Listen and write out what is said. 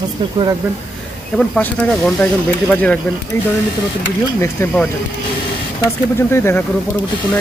Subscribe করে রাখবেন এবং পাশে থাকা ঘন্টা আইকন বেলটি বাজিয়ে রাখবেন এই ধরনের নিত্য নতুন video next time পাওয়ার জন্য। তো আজকে পর্যন্তই, দেখা করবো পরবর্তী কোনো।